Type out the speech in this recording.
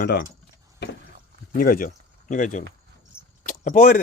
കേട്ടോ. നീ കഴിച്ചോ, നീ കഴിച്ചോളൂ. പോരുത്.